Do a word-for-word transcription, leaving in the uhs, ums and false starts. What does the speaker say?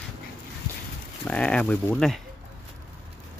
Mã A mười bốn này.